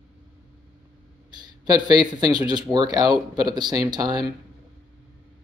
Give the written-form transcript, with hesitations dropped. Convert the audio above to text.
I've had faith that things would just work out, but at the same time,